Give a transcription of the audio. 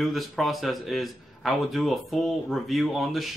Do this process is I will do a full review on the shoe.